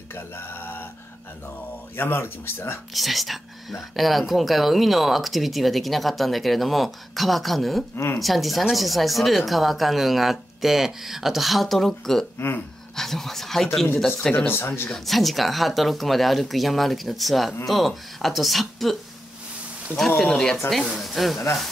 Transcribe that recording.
から山歩きもしたな。したした。だから今回は海のアクティビティはできなかったんだけれども、川カヌー、シャンティさんが主催する川カヌーがあって、あとハートロック、ハイキングだって言ったけど、 3時間。 3時間ハートロックまで歩く山歩きのツアーと、あとサップ、立って乗るやつね。立って乗るやつだな。